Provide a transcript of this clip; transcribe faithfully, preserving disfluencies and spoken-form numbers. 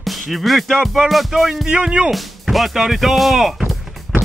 しびれたバラとインディオニョバタリト。